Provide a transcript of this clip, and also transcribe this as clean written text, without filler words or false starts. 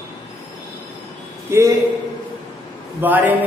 के बारे में।